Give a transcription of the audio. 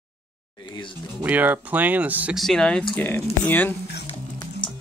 We are playing the 69th game. Ian?